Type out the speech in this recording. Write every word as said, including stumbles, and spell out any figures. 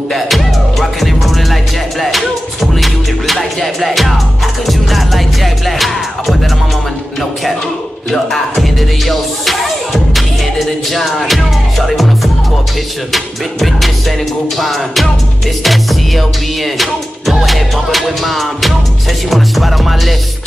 That. Rockin' and rollin' like Jack Black. Schooling you niggas like Jack Black. How could you not like Jack Black? I put that on my mama, no cap. Look, I handed a yo. He handed a John. Shawty wanna f for a picture. Bitch, bitch, this ain't a Groupon. This that C L B N. Go ahead, bump it with mom. Said she want a spot on my list.